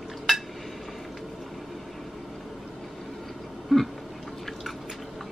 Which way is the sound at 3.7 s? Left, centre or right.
Centre.